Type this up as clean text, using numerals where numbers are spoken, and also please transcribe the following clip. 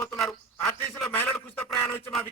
ఆర్టీసీలో మహిళలకు ఉచిత ప్రయాణం ఇచ్చి మా.